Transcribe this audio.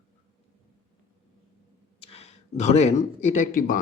ধরেন এটা একটি বাঁধ।